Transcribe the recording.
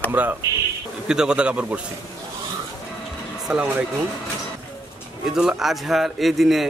আমরা কৃতজ্ঞতা জ্ঞাপন করছি। আসসালামু আলাইকুম। ঈদুল আজহার এই দিনে।